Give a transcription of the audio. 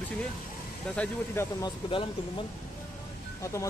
Di sini, dan saya juga tidak akan masuk ke dalam, teman-teman, atau.